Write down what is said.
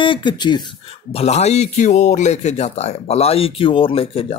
चीज भलाई की ओर लेके जाता है, भलाई की ओर लेके जाता।